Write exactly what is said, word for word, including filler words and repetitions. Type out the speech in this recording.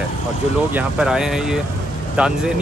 और जो लोग यहाँ पर आए हैं ये तंजानिया।